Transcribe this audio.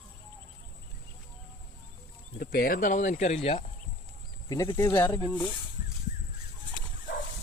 ഇതിന്റെ പേരെന്താണെന്ന് എനിക്കറിയില്ല. പിന്നെ കിട്ടിയത് വേറെ മീനുണ്ട്.